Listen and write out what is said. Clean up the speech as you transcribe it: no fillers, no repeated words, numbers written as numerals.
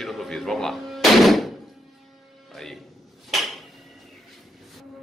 No vidro, vamos lá. Aí.